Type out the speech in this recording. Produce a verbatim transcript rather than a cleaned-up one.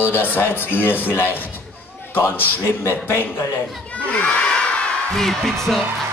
Oder seid ihr vielleicht ganz schlimme Bengelen? Ich bin so.